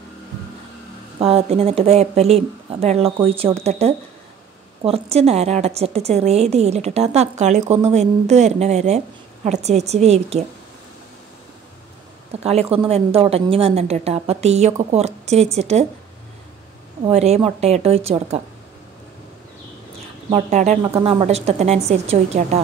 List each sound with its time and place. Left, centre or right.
1.2 s a woman's voice: right
12.3 s a woman's voice: right
17.0 s a woman's voice: right
20.3 s a woman's voice: right
20.8 s a woman's voice: centre